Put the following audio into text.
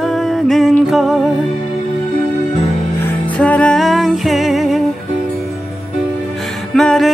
걸 사랑해. 말을.